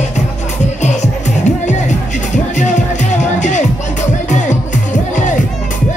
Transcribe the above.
Reggae, reggae, reggae, reggae, reggae, reggae.